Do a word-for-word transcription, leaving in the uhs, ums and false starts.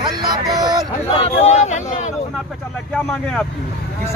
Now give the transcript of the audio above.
हल्ला बोल, हल्ला बोल, हल्ला बोल। आपका चल रहा है, क्या मांगे हैं आपकी?